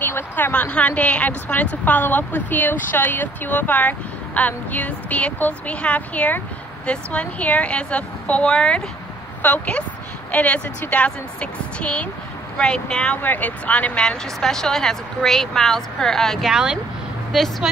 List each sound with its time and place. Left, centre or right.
0.0 s speech: left; by 16.4 s centre
16.4 s a woman's voice: centre